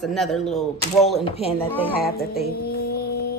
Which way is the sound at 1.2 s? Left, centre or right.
Centre.